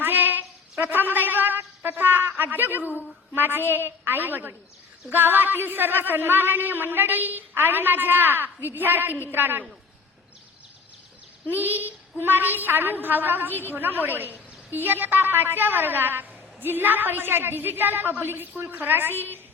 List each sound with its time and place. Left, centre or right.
0.0 s a sound: right
3.3 s a woman's voice: right
11.6 s a woman's voice: right